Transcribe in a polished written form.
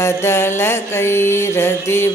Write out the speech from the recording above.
दलकैरधि।